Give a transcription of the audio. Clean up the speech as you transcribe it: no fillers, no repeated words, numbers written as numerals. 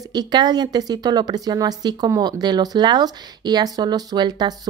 Y cada dientecito lo presiono así como de los lados y ya solo suelta su